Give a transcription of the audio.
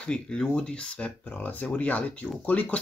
Ljudi sve prolaze u realitiju. Ukoliko